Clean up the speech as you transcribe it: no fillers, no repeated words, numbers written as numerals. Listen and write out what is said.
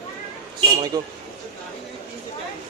Assalamualaikum.